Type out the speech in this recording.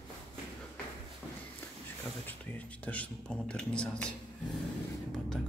Ciekawe, czy tu jeździ też po modernizacji. Chyba tak.